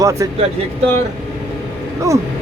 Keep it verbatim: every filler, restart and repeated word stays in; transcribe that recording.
двадцять п'ять гектар. Ну,